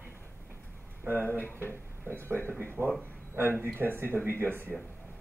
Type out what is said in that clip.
Okay, let's wait a bit more, and you can see the videos here.